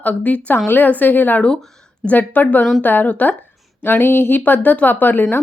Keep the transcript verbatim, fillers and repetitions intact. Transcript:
अगदी चांगले असे हे लाडू झटपट बनवून तयार होतात आणि ही पद्धत वापरली ना.